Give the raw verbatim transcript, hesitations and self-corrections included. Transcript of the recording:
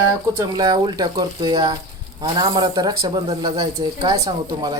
कुचमला उलट्या करतो या आणि आम्हाला तर रक्षाबंधनला जायचंय. काय सांगू तुम्हाला.